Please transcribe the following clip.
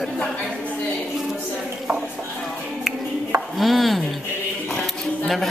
Never.